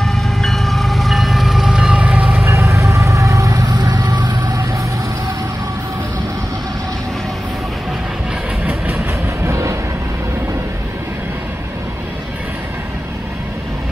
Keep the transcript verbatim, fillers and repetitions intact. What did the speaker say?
(no speech)